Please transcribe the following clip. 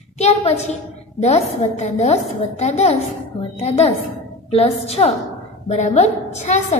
ત્યાર પછી 10 વત્તા 10 વત્તા 10 વત્તા 10 પ્લસ 6 બરાબર 66.